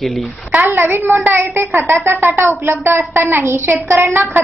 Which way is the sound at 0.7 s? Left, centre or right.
Right.